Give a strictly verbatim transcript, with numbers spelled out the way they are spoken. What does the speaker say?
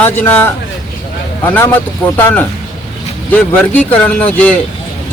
સમાજના અનામત કોટાના જે વર્ગીકરણનો જે.